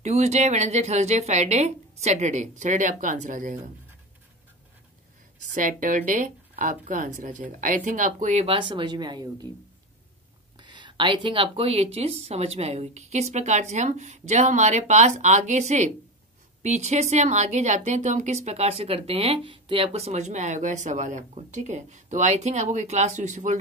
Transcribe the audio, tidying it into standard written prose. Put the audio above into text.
Tuesday, Wednesday, Thursday, Friday, Saturday. Saturday आपका answer आ जाएगा, Saturday आपका आंसर आ जाएगा। I think आपको ये बात समझ में आई होगी, I think आपको ये चीज समझ में आई होगी कि किस प्रकार से हम जब हमारे पास आगे से पीछे से हम आगे जाते हैं तो हम किस प्रकार से करते हैं, तो ये आपको समझ में आएगा, सवाल है आपको, ठीक है। तो I think आपको ये क्लास यूजफुल।